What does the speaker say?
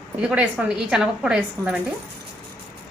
ఇది కూడా వేసుకోండి. ఈ శనగపప్పు కూడా వేసుకుందామండి.